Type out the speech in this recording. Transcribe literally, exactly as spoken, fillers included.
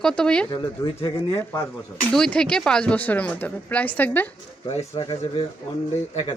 কত ভাইয়া? এটা হলো দুই থেকে নিয়ে পাঁচ বছর। দুই থেকে পাঁচ বছরের মধ্যে হবে। প্রাইস থাকবে? প্রাইস রাখা যাবে অনলি এক।